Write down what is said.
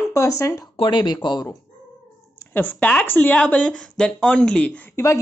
1% ಕೊಡಬೇಕು ಅವರು. If tax liable, then only. ಇವಾಗ.